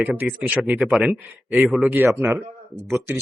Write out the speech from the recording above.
এখান থেকে স্ক্রিনশট নিতে পারেন। এই হলো গিয়ে আপনার 32।